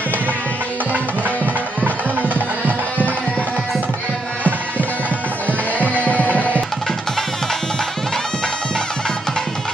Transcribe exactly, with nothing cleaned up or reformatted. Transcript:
(no speech)